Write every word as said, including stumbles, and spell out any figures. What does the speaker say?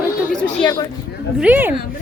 তো কিছু শেয়ার করে গ্রিন।